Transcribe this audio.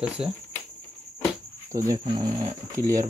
আছে। তো দেখুন আমি ক্লিয়ার।